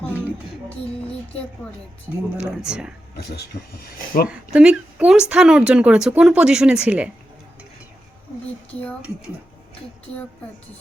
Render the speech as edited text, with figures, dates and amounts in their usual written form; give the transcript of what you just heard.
দিল্লিতে করেছি। আচ্ছা, তুমি কোন স্থান অর্জন করেছো, কোন পজিশনে ছিলে? দ্বিতীয়, তৃতীয় পজিশন।